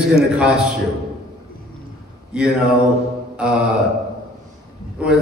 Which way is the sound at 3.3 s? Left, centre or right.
Centre.